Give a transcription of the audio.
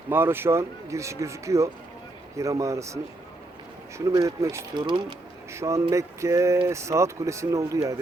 Mağara şu an girişi gözüküyor. Hira mağarasının. Şunu belirtmek istiyorum. Şu an Mekke Saat Kulesi'nin olduğu yerde.